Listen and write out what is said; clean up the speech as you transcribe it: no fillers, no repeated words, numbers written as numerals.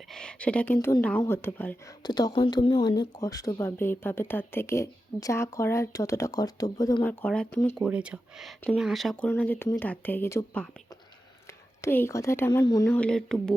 সেটা কিন্তু নাও হতে পারে। তো তখন তুমি অনেক কষ্ট পাবে, এ পাবে। তার থেকে যা করার, যতটা কর্তব্য তোমার করার তুমি করে যাও। তুমি আশা করো না যে তুমি তার থেকে কিছু পাবে। তো এই কথাটা আমার মনে হলো একটু।